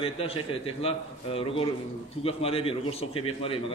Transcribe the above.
და შეხედეთ ეხლა როგორ თუ გვეხმარებიან, როგორ სომხები ეხმარებიან.